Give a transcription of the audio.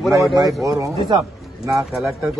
मैं बोल रहा हूँ जी साहब। ना कलेक्टर।